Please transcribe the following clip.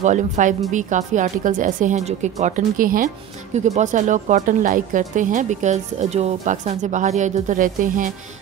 Volume 5 में भी काफ़ी आर्टिकल्स ऐसे हैं जो कि कॉटन के हैं, क्योंकि बहुत सारे लोग कॉटन लाइक करते हैं, because जो पाकिस्तान से बाहर या इधर उधर रहते हैं।